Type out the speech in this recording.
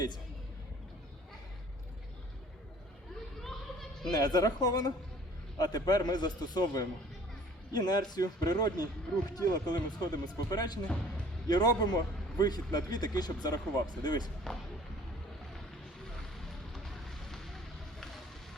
Не зараховано. А тепер ми застосовуємо інерцію, природній рух тіла, коли ми сходимо з поперечини, і робимо вихід на дві такий, щоб зарахувався. Дивись.